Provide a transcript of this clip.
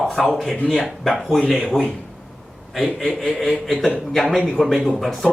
เสาเข็มเนี่ยแบบหุยเลหุย ไอ้ตึกยังไม่มีคนไปอยู่มันทรุด